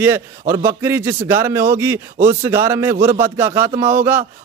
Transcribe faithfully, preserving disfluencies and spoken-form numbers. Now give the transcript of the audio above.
और बकरी जिस घर में होगी उस घर में गुर्बत का खात्मा होगा।